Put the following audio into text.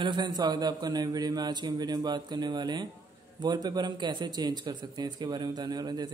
Hello friends, स्वागत है आपका नए वीडियो में। आज की हम वीडियो में बात करने वाले हैं वॉलपेपर हम कैसे चेंज कर सकते हैं, इसके बारे में बताने वाले हैं। जैसे।